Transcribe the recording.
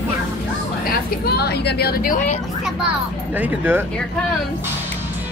Basketball? Are you going to be able to do it? Basketball. Yeah, you can do it. Here it comes.